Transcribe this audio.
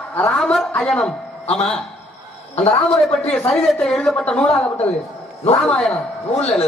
ராமர் அயனம். ஆமா, அந்த ராமரை பற்றிய சரிதத்தை எழுதப்பட்ட நூலாகப்பட்டது ராமாயணம். நூல்.